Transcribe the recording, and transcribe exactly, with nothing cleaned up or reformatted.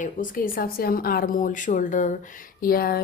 उसके हिसाब से हम आर्मोल, शोल्डर या।